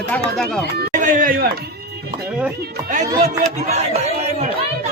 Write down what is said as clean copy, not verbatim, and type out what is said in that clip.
তাকাও তাকাও। এবার এই দুবার দুবার তিনবার, একবার একবার।